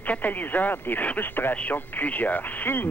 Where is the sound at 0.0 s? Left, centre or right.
Left.